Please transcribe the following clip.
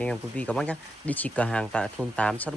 Anh em quý vị các bác nhé. Địa chỉ cửa hàng tại thôn 8 xã.